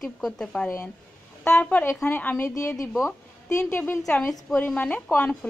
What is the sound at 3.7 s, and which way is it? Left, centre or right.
A woman's voice, left.